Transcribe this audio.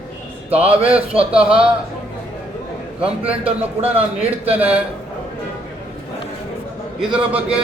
ತಾವೇ ಸ್ವತಃ ಕಂಪ್ಲೇಂಟನ್ನು ಕೂಡ ನಾನು ನೀಡ್ತೇನೆ. ಇದರ ಬಗ್ಗೆ.